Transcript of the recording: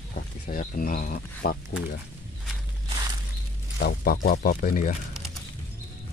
Kaki saya kena paku ya. Tahu paku apa-apa ini ya.